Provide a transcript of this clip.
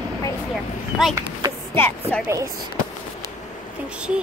Right here. Like, the steps are based. I think she